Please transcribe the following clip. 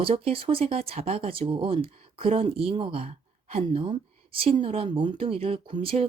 어저께 소세가 잡아가지고 온 그런 잉어가 한 놈 신노란 몸뚱이를.